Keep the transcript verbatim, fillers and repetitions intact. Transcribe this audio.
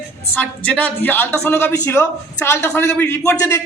সা- যেটা আলট্রাসোনোগ্রাফি ছিল, সে আলট্রাসোনোগ্রাফি রিপোর্ট যে।